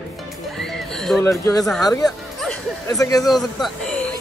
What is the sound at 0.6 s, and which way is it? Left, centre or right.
Music, centre.